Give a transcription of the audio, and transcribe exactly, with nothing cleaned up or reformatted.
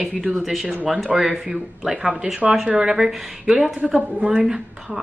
If you do the dishes once, or if you like have a dishwasher or whatever, you only have to pick up one pot.